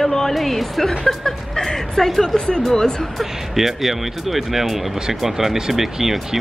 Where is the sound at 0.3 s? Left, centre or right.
Centre.